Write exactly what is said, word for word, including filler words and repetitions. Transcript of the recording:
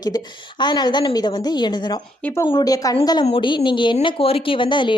அதனால தான் நம்ம இதை வந்து எழுதுகிறோம். இப்போ உங்களுடைய கண்களை மூடி நீங்கள் என்ன கோரிக்கை வந்து அதில்.